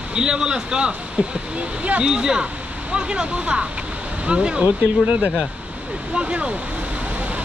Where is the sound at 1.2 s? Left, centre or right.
Right.